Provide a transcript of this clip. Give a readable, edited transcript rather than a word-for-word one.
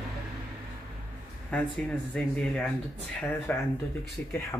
هانتينا الزين ديالي عنده التحاف، عنده داكشي كيحمر.